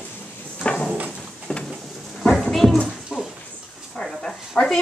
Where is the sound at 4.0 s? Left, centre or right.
Centre.